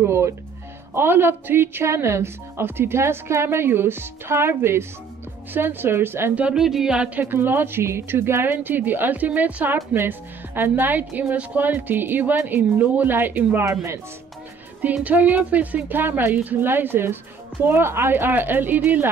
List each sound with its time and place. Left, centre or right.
0.0 s a woman's voice: right
6.5 s speech: centre
7.2 s a woman's voice: right
15.0 s a woman's voice: centre